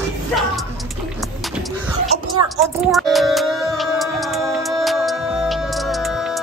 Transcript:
Abort, abort!